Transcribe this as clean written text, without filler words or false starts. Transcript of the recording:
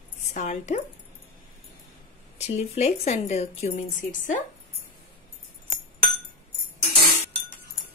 Salt, chilli flakes and cumin seeds.